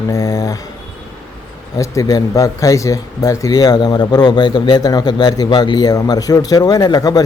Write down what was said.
અને હસ્તીબેન ભાગ ખાય છે, બહારથી લઈ આવ્યા હતા. અમારા પર્વભાઈ તો 2-3 વખત બહારથી ભાગ લઈ આવ્યા. અમારે શૂટ શરૂ હોય ને એટલે ખબર.